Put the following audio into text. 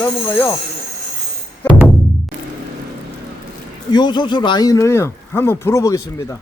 넘은 거요. 요소수 라인을 한번 불어보겠습니다.